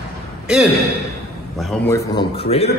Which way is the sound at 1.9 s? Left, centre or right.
Centre.